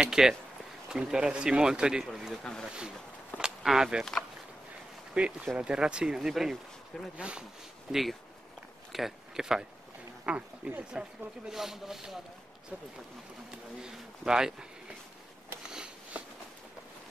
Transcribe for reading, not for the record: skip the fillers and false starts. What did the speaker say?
È che mi interessi molto di... La videocamera figa. Ah, è vero. Qui c'è la terrazzina di prima. Fermati un attimo. Dica. Che fai? Ah, minchia, stai. Quello che vedevamo dalla strada. Vai.